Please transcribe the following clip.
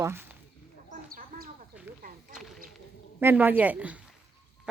แม่นบ่ใหญ่